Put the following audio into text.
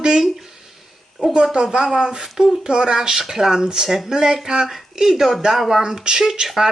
Budyń ugotowałam w 1,5 szklance mleka i dodałam 3/4.